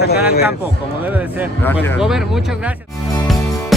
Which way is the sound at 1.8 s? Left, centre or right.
Centre.